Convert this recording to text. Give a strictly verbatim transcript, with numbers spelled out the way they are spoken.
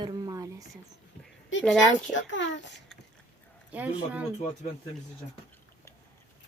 Maalesef. Neden ki? Çok az. Dur bakayım, o Yani şu an tuvaleti ben temizleyeceğim.